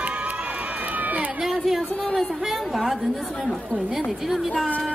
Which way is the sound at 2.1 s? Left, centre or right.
Centre.